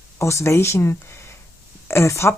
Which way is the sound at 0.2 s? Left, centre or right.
Left.